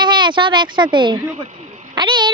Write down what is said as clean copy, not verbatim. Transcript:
হ্যাঁ, সব একসাথে। আরে।